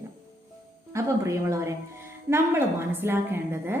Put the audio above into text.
അപ്പം പ്രിയമുള്ളവരെ, നമ്മൾ മനസ്സിലാക്കേണ്ടത്